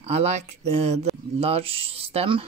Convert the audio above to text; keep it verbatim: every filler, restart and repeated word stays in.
I like the, the large stem.